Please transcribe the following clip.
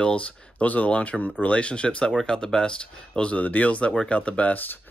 Those are the long-term relationships that work out the best. Those are the deals that work out the best.